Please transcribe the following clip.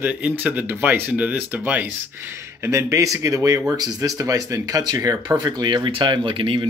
Into the device, into this device. And then basically the way it works is this device then cuts your hair perfectly every time, like an even